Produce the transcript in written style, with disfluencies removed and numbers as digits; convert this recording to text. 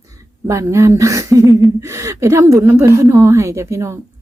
บ้านงาน ไปทำบุญน้ำเพิ่นเพิ่นห่อให้จ้ะพี่น้อง